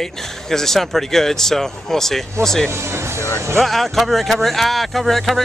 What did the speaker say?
Because they sound pretty good, so we'll see. We'll see. Copyright, copyright, copyright, copyright.